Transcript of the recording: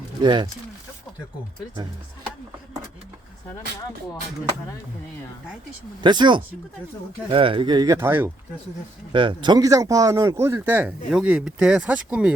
예. 짐을 조금. 됐고. 그렇지. 사람이 편해야 되니까. 사람이 안고 할 때 사람이 편해야. 나이 드신 분들 됐슈? 됐어, 오케이. 예, 이게 다요. 됐어, 됐어. 예, 전기장판을 꽂을 때 여기 밑에 49mm.